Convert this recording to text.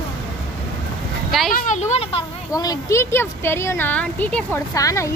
Guys, லுவனை பாருங்க. உங்களுக்கு TTF தெரியும்னா டிடிஎஃபோட ஃபேனாக.